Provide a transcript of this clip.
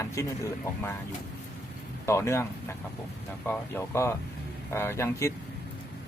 ชิ้นอื่นๆออกมาอยู่ ต่อเนื่องนะครับผมแล้วก็เดี๋ยวก็ ยังคิด